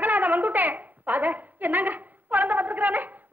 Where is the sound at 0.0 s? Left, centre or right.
Right.